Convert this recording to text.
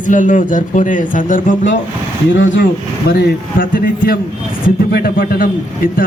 లలో జరుపుకునే సందర్భంలో ఈరోజు మరి ప్రతినిత్యం సిద్దిపేట పట్టణం ఇంత.